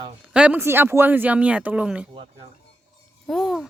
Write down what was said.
เฮ้ย มึงสิเอาผัวหรือสิเอาเมียตกลงนี่ ผัวพี่น้อง โอ้